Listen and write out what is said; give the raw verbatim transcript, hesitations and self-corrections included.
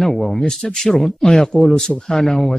وهم يستبشرون. ويقول سبحانه.